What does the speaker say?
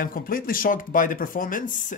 I'm completely shocked by the performance.